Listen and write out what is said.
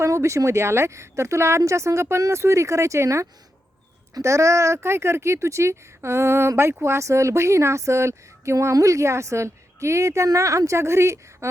पण OBCमध्ये आलाय, तर तुला आमच्या संग पण सोयरी करायची आहे ना, तर काय कर की तुझी बायको असल, बहीण असल किंवा मुलगी असल की त्यांना आमच्या घरी.